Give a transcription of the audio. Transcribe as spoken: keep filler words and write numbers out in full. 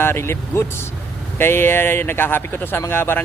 Relief goods. Kay eh, nagahapit ko to sa mga barangay.